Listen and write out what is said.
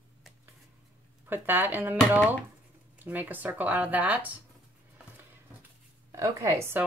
Put that in the middle and make a circle out of that. Okay, so